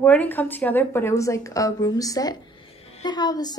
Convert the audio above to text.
Well, it didn't come together, but it was like a room set. I have this.